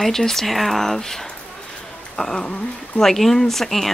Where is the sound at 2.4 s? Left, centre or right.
Left.